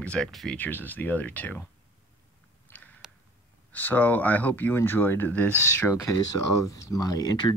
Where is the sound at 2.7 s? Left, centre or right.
Centre.